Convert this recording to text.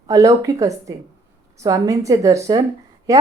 अलौकिक असते. स्वामींचे दर्शन. या.